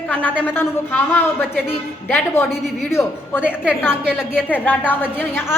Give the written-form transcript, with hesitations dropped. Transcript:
دکاناں تے۔ میں تہانوں وکھاواں اوہ بچے دی ڈیڈ باڈی دی ویڈیو، اوہدے ایتھے ٹانکے لگے، ایتھے راڈاں وجیاں ہوئیاں۔